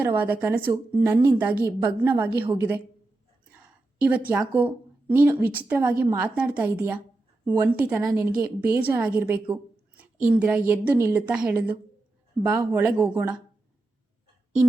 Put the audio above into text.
ಸುಂದರವಾದ ಕನಸು ನನ್ನಿಂದಾಗಿ ಭಗ್ನವಾಗಿ ಹೋಗಿದೆ. ಇವತ್ತ್ಯಾಕೋ ನೀನು ವಿಚಿತ್ರವಾಗಿ ಮಾತನಾಡ್ತಾ ಇದೀಯಾ. ಒಂಟಿತನ ನಿನಗೆ ಬೇಜಾರಾಗಿರಬೇಕು. ಇಂದಿರಾ ಎದ್ದು ನಿಲ್ಲುತ್ತಾ ಹೇಳಿದ್ಲು. ಬಾ, ಒಳಗೋಗೋಣ.